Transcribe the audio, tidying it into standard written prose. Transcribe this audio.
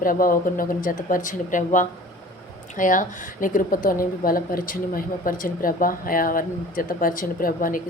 ప్రభా. ఒకరినొకరిని జతపరచండి ప్రభా. అయా, నీ కృపతో నింపి బలపరచండి, మహిమపరచండి ప్రభా. అయా, వారిని జతపరచండి ప్రభా. నీకు.